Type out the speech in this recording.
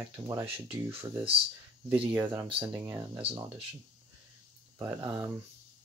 And what I should do for this video that I'm sending in as an audition. But